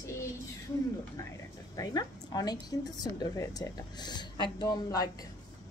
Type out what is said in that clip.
এই সুন্দর নায়রাটা, তাই না? অনেক কিন্তু সুন্দর হয়েছে এটা, একদম লাইক।